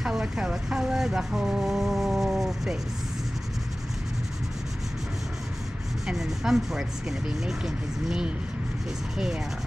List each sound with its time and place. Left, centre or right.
0.0 s speech: centre
6.0 s speech: centre